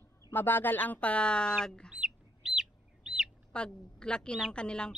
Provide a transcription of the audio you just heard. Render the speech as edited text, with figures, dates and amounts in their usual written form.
Mabagal ang paglaki ng kanilang